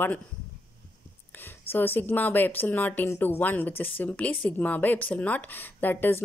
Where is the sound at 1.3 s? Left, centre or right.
Left.